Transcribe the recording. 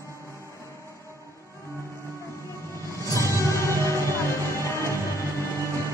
(no speech)